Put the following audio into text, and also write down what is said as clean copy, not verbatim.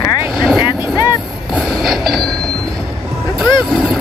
All right, let's add these up. Whoop, whoop.